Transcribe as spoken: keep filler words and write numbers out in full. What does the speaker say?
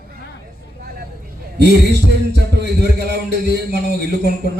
ఈ రిజిస్ట్రేషన్ చట్టం ఇదివరకు ఎలా ఉండేది? మనం ఇల్లు కొనుక్కున్నాం.